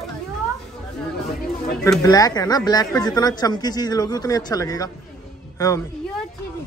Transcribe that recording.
फिर ब्लैक है ना, ब्लैक पे जितना चमकी चीज लोगी उतनी अच्छा लगेगा। हाँ मम्मी।